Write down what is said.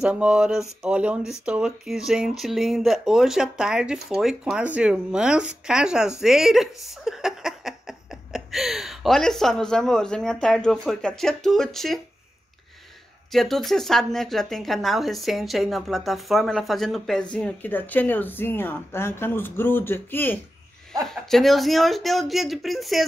Amoras, olha onde estou aqui, gente linda. Hoje à tarde foi com as irmãs Cajazeiras. Olha só, meus amores, a minha tarde hoje foi com a tia Tuti. Tia Tuti, você sabe, né, que já tem canal recente aí na plataforma, ela fazendo o pezinho aqui da tia Neuzinha, ó, tá arrancando os grudes aqui. Tia Neuzinha hoje deu o dia de princesa.